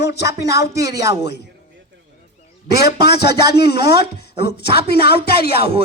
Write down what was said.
Not છાપીને આવતી રહ્યા હોય, 2-5 હજારની નોટ છાપીને આવતા રહ્યા હોય.